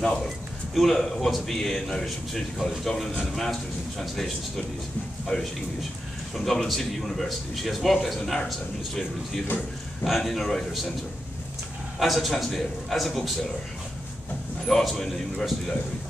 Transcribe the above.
Novel. Nuala holds a BA in Irish from Trinity College Dublin and a Master's in Translation Studies, Irish English, from Dublin City University. She has worked as an arts administrator in theatre and in a writer's centre, as a translator, as a bookseller, and also in the university library.